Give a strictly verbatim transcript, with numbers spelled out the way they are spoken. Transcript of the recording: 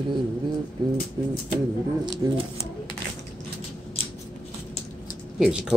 Here's your code.